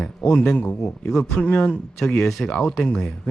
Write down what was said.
on 된 거고, 이걸 풀면 저기 열쇠가 아웃 된 거예요.